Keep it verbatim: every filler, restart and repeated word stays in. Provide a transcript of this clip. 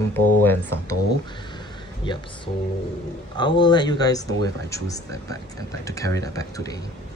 Simple and subtle. Yep, so I will let you guys know if I choose that bag and like to carry that bag today.